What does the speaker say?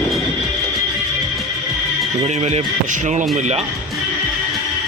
ഇവിടെയും വലിയ പ്രശ്നങ്ങളൊന്നുമില്ല.